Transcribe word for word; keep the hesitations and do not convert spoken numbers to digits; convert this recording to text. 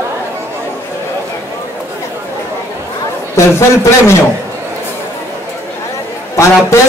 Tercer premio para Pedro.